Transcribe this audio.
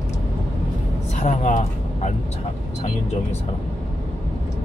사랑아, 장윤정의 사랑.